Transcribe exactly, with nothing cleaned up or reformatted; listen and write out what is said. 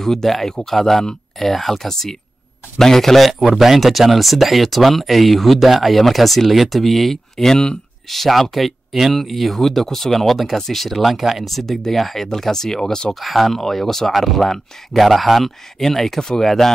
Yuhuudda ay ku qaadaan halkaasi. Dhanka kale, warbaahinta Channel saddex iyo toban ee Yuhuudda ayaa markaasi laga tabiyey in shacabka in Yuhuudda ku sugan waddankaasi Sri Lanka in si deg deg ah ay dalkaasi uga soo qaxaan oo ay uga soo cararaan, gaar ahaan in ay ka fogaadaan.